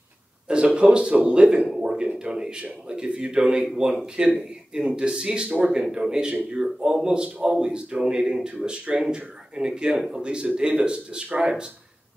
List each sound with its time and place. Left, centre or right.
0.5 s speech: centre
1.7 s a sound: centre
2.1 s speech: centre
7.2 s speech: right